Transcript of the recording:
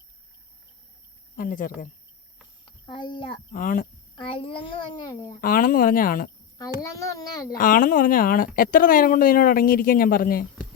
അന്ന ചെറുക്കൻ. അല്ല. ആണ്. അല്ലെന്ന് പറഞ്ഞല്ല. ആണെന്ന് പറഞ്ഞ ആണ്. അല്ലെന്ന് പറഞ്ഞല്ല. ആണെന്ന് പറഞ്ഞ ആണ്. എത്ര നേരം കൊണ്ട് നിന്നോട് അടങ്ങിയിരിക്കാൻ ഞാൻ പറഞ്ഞേ?